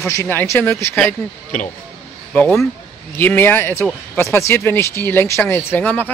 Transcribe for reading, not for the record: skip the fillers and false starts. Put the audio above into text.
Verschiedene Einstellmöglichkeiten. Ja, genau. Warum? Je mehr, also was passiert, wenn ich die Lenkstange jetzt länger mache?